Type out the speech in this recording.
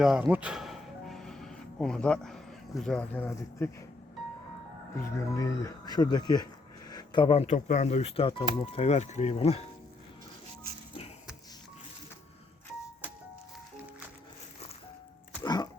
Armut. Onu da güzelce diktik. Düzgünlüğü iyi. Şuradaki taban toprağını da üste atalım. Oktay, ver küreği bana.